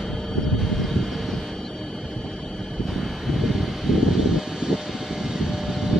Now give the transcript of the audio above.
(no speech)